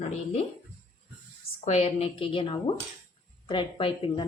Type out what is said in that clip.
ನೋಡಿ, ಇಲ್ಲಿ ಸ್ಕ್ವೇರ್ ನೆಕ್ಕಿಗೆ ನಾವು ಥ್ರೆಡ್ ಪೈಪಿಂಗನ್ನು.